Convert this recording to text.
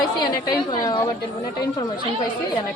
পাইছি, এনে একটা ওভার টেলিফোনে একটা ইনফরমেশন পাইছি, এনে।